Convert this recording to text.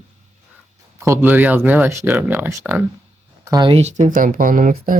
Kodları yazmaya başlıyorum yavaştan. Kahve içtin sen, puanlamak ister.